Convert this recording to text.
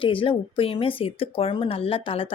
ஸ்டேஜில் உப்பையுமே சேர்த்து குழம்பு நல்லா தலை.